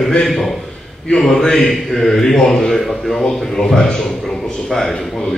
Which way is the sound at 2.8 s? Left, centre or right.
Centre.